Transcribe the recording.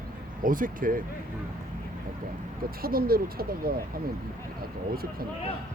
어색해. 약간 그러니까 차던 대로 차다가 하면 약간 어색하니까.